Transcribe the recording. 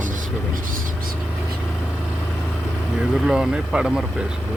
చూడండి, ఎదురులో ఉన్నాయి పడమర ఫేసులు.